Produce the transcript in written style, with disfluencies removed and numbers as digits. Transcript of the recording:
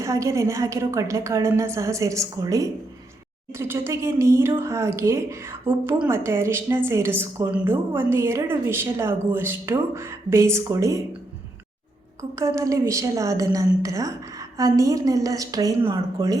ಹಾಗೆ ನೆನೆ ಹಾಕಿರೋ ಕಡಲೆಕಾಳನ್ನು ಸಹ ಸೇರಿಸ್ಕೊಳ್ಳಿ. ಇದ್ರ ಜೊತೆಗೆ ನೀರು ಹಾಗೆ ಉಪ್ಪು ಮತ್ತು ಅರಿಶಿನ ಸೇರಿಸ್ಕೊಂಡು ಒಂದು 2 ವಿಷಲ್ ಆಗುವಷ್ಟು ಬೇಯಿಸ್ಕೊಳ್ಳಿ. ಕುಕ್ಕರ್ನಲ್ಲಿ ವಿಷಲ್ ಆದ ನಂತರ ಆ ನೀರನ್ನೆಲ್ಲ ಸ್ಟ್ರೈನ್ ಮಾಡ್ಕೊಳ್ಳಿ.